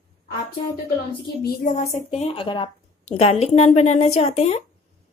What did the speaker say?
आप चाहें तो कलौंजी के बीज लगा सकते हैं अगर आप गार्लिक नान बनाना चाहते हैं।